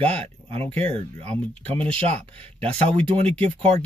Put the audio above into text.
Got. I don't care. I'm coming to shop. That's how we doing the gift card.